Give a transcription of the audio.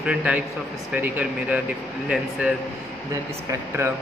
Different types of spherical mirror, lenses, then spectrum.